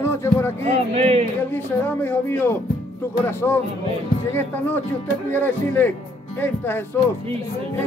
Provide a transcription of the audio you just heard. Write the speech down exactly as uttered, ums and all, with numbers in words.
Noche por aquí. Amén. Y él dice, dame, hijo mío, tu corazón. Amén. Si en esta noche usted pudiera decirle, entra Jesús. Sí, Señor.